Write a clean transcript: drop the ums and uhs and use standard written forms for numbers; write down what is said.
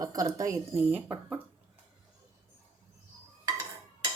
करता येत नाही आहे पटपट.